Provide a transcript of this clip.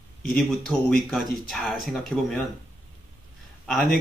1위부터 5위까지 잘 생각해보면 아내.